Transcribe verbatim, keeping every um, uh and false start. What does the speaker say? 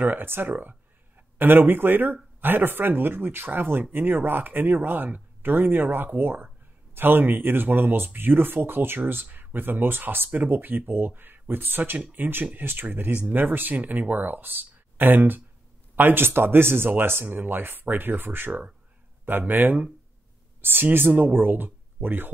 Et cetera. And then a week later, I had a friend literally traveling in Iraq and Iran during the Iraq War, telling me it is one of the most beautiful cultures with the most hospitable people, with such an ancient history that he's never seen anywhere else. And I just thought this is a lesson in life right here for sure. That man sees in the world what he